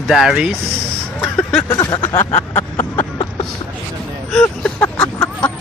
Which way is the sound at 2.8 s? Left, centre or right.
Left.